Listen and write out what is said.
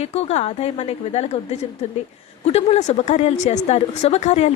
ఎక్కువగా ఆదాయం అనేక విధాలుగా వృద్ధి చెందుతుంది. కుటుంబంలో శుభకార్యాలు చేస్తారు. శుభకార్యాలు.